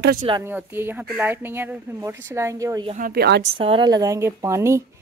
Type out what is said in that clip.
Motor चलानी होती है, यहाँ पे लाइट नहीं है तो फिर मोटर चलाएंगे। और यहाँ पे आज सारा लगाएंगे पानी।